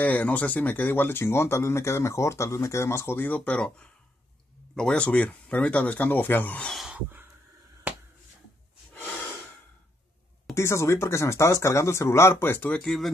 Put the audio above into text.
No sé si me quede igual de chingón, tal vez me quede mejor, tal vez me quede más jodido, pero lo voy a subir. Permítanme, es que ando bofeado. Putiza subí porque se me estaba descargando el celular, pues tuve que ir de